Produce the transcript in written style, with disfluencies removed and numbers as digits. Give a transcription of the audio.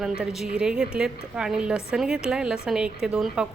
नंतर जिरे घेतलेत आणि लसण घेतलं आहे. लसण 1 ते 2 पाकळ्या.